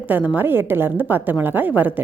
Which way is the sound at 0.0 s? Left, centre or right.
Right.